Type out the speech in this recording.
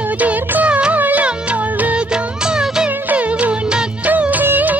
எதிர்காலம் முழுதும் மகிழ்ந்து உனக்கு.